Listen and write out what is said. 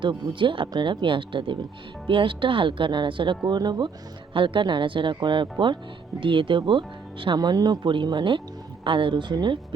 তো বুঝে আপনারা পেঁয়াজটা দেবেন। পেঁয়াজটা হালকা নাড়াচাড়া করে নেব। হালকা নাড়াচাড়া করার পর দিয়ে দেব সামান্য পরিমাণে আদা রসুনের।